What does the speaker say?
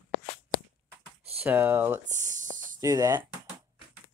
So let's do that.